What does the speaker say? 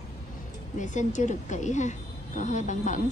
Vệ sinh chưa được kỹ ha, còn hơi bẩn bẩn.